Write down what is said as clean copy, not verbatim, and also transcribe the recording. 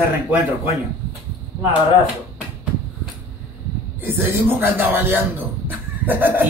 Reencuentro, coño. Un abrazo. Y seguimos carnavaleando.